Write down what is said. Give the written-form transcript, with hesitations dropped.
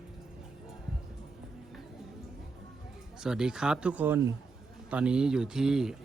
สวัสดีครับทุกคน ตอนนี้อยู่ที่